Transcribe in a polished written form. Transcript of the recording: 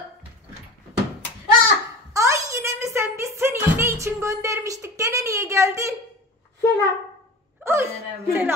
Ay yine mi sen? Biz seni iğne için göndermiştik. Gene niye geldin? Selam. Ay, Merhaba. Selam.